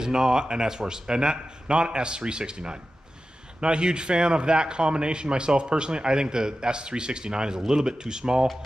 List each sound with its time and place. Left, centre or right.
0.0 s a man's voice: right